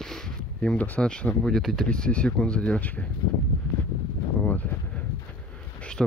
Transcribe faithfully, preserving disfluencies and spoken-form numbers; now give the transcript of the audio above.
Им достаточно будет и тридцати секунд задержки. Вот. Чтобы